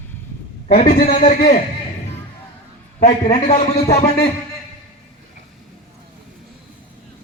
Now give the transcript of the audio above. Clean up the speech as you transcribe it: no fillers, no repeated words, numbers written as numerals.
కనిపించింది అందరికీ? రైట్, రెండు కాళ్ళు ముందుకు చాపండి.